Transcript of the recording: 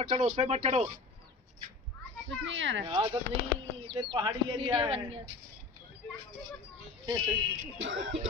चढ़ो, उस पे मत चढ़ो। कुछ नहीं आ रहा। आदत नहीं, इधर पहाड़ी एरिया है। वीडियो बन गया।